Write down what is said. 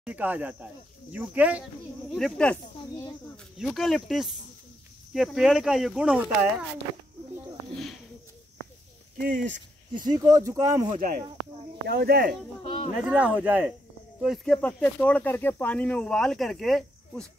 कहा जाता है। यूकेलिप्टस, यूकेलिप्टस के पेड़ का ये गुण होता है कि इस किसी को जुकाम हो जाए, क्या हो जाए, नजला हो जाए, तो इसके पत्ते तोड़ करके पानी में उबाल करके उस।